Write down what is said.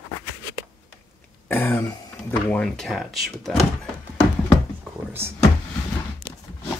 The one catch with that, of course.